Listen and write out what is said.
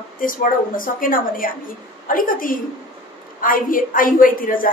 त्यसबाट हुन सकेन भने हामी अलिकति आइयुआईतिर।